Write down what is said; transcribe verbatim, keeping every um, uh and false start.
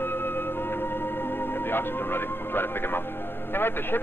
Get the oxygen ready. We'll try to pick him up. Hey, wait, the ship.